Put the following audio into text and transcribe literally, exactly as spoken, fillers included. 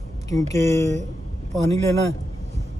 क्योंकि पानी लेना है।